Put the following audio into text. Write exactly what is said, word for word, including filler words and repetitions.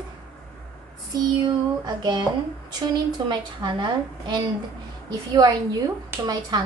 See you again. Tune in to my channel, and if you are new to my channel,